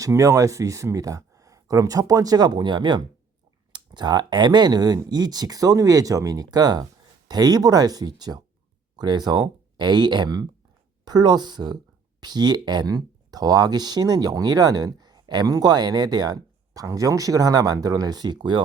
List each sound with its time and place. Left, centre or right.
0.0 s speech: right